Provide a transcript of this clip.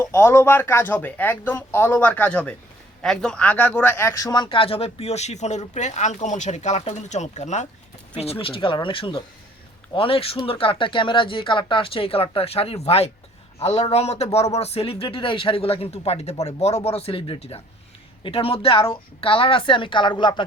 All over কাজ হবে, একদম অল ওভার কাজ হবে, একদম আগাগোড়া এক সমান কাজ হবে, পিওর শিফনের উপরে আনকমন শাড়ি। কালারটাও কিন্তু চমৎকার না? পিচ মিষ্টি কালার, অনেক সুন্দর, অনেক সুন্দর কালারটা। ক্যামেরা যে কালারটা আসছে এই কালারটা শাড়ির ভাইব। আল্লাহর রহমতে বড় বড় সেলিব্রিটিরা এই শাড়িগুলো কিন্তু পার্টিতে পরে, বড় বড় সেলিব্রিটিরা। এটার মধ্যে আরও কালার আছে, আমি কালারগুলো আপনাকে।